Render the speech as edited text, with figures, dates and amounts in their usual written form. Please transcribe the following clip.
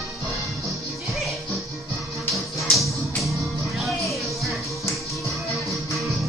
You did it! Now let's see it work.